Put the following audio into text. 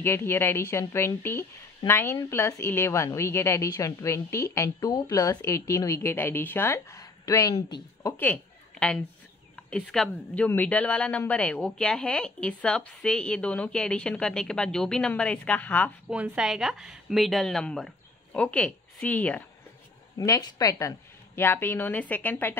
Get here addition 20, 9 plus 11 we get addition 20 and 2 plus 18 we get addition 20. Okay, and इसका जो middle वाला number है वो क्या है, ये सब से ये दोनों के एडिशन करने के बाद जो भी नंबर है इसका हाफ कौन सा आएगा, middle number. Okay, see here next pattern, यहाँ पे इन्होंने सेकंड पैटर्न।